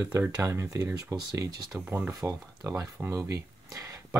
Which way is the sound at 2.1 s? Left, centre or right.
Right.